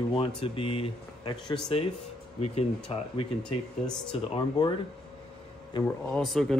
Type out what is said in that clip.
You want to be extra safe, we can tape this to the armboard, and we're also going